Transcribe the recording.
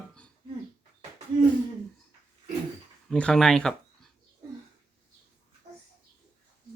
นี่ข้างในครับ